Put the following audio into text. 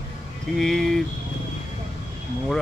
की.